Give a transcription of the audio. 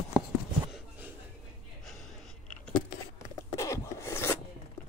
Yeah.